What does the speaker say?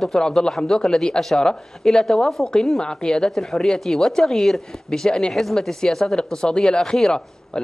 دكتور عبد الله حمدوك الذي أشار إلى توافق مع قيادات الحرية والتغيير بشأن حزمة السياسات الاقتصادية الأخيرة.